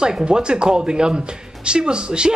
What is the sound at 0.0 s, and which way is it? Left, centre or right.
Speech, right.